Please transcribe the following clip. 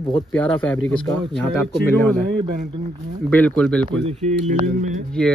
बहुत प्यारा फैब्रिक इसका यहाँ पे आपको मिलने वाला है। ये बेनेटन की है। बिल्कुल बिल्कुल। देखिए लिनन में। ये।